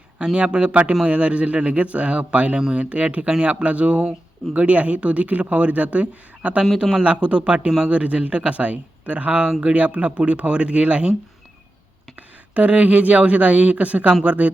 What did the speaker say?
आणि आपल्याला पाठीमागे याचा रिझल्ट लगेच पाहायला मिळेल. तर या ठिकाणी आपला जो गडी आहे तो देखील फवारीत जातो आहे. आता मी तुम्हाला दाखवतो पाठीमागं रिझल्ट कसा आहे. तर हा गडी आपला पुढे फवारीत गेलेला आहे. तर हे जे औषध आहे हे कसं काम करतं?